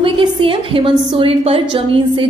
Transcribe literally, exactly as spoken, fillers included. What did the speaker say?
के C M Hemant Soren पर जमीन से।